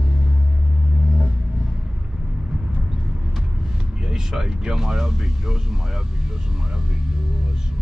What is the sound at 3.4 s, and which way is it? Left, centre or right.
Speech, centre.